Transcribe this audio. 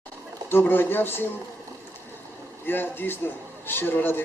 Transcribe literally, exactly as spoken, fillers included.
Доброго дня всім. Я дійсно щиро радий.